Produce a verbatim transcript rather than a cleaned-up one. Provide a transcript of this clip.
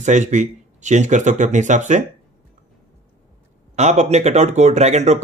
Size भी change कर सकते हो अपने हिसाब से। आप अपने कटआउट को drag and drop.